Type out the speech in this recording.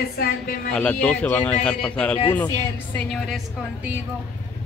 A las 12 van a dejar pasar algunos. El Señor es contigo.